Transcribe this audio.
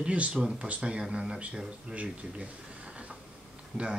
Действуем постоянно на все раздражители. Да.